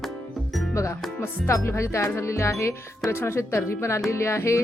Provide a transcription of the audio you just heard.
बघा, मस्त आपली भाजी तयार झालेली आहे. त्याला छान अशी तर्री पण आलेली आहे.